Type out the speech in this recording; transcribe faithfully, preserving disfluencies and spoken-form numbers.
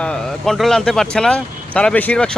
Control আনতে পারছে না। তারা বেশিরভাগ।